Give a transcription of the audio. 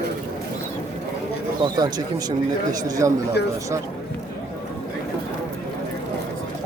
Ufaktan çekim şimdi netleştireceğim böyle arkadaşlar.